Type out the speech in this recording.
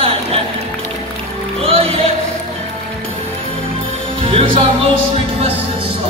Oh, yes. Here's our most requested song.